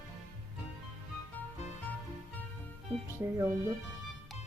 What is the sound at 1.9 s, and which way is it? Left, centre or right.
Music, centre.